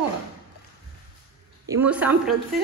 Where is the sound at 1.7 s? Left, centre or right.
Centre.